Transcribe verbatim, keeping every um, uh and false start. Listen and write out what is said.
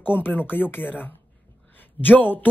Compren lo que ellos quieran. Yo, tú.